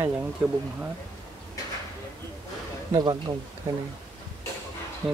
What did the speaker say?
Vẫn chưa bung hết, nó vẫn còn cái này.